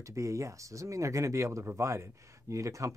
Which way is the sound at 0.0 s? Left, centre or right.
Right.